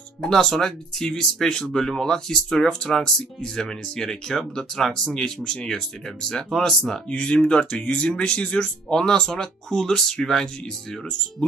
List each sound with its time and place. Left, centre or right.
0.2 s speech: centre
7.1 s speech: left